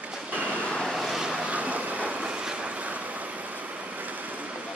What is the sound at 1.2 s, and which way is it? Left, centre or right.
Vehicle, right.